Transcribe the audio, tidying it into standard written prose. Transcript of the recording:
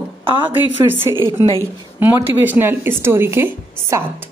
आ गई फिर से एक नई मोटिवेशनल स्टोरी के साथ।